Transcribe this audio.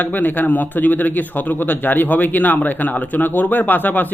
রাখবেন, এখানে মৎস্যজীবীদের কি সতর্কতা জারি হবে কিনা আমরা এখানে আলোচনা করবো। এর পাশাপাশি।